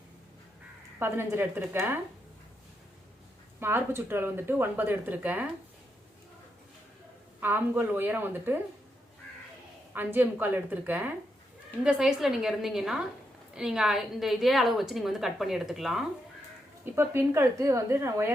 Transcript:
15 எடுத்திருக்கேன். மார்பு சுற்றளவு வந்துட்டு 9 எடுத்திருக்கேன். ஆம்கோல் உயரம் வந்துட்டு 5.75 எடுத்திருக்கேன். இந்த சைஸில் நீங்கள் இருந்தீங்கன்னா நீங்கள் இந்த இதே அளவு வச்சு நீங்கள் வந்து கட் பண்ணி எடுத்துக்கலாம். இப்போ பின் கழுத்து வந்து நான் உயரம்.